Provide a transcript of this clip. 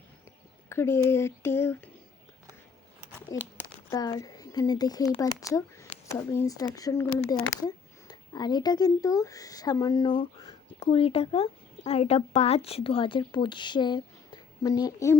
Creative. তার এখানে দেখেই পাচ্ছ সব ইনস্ট্রাকশনগুলো দেওয়া আছে। আর এটা কিন্তু সামান্য 20 টাকা। আর এটা 5/2025-এ মানে।